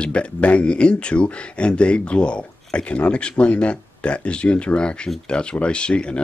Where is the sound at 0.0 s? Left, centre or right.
Centre.